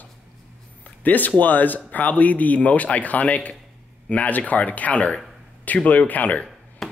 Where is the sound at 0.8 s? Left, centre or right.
Left.